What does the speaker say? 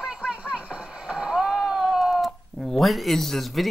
What is this video?